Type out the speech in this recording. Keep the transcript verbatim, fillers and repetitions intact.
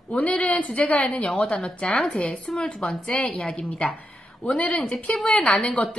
오늘은 주제가 있는 영어 단어장 제 스물두 번째 이야기입니다. 오늘은 이제 피부에 나는 것들.